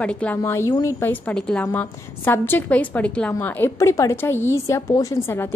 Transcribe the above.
படிக்கலாமா, unit wise படிக்கலாமா, subject wise படிக்கலாமா, எப்படி படித்தா ஈஸியாக போர்ஷன்ஸ் எல்லாத்தையும்.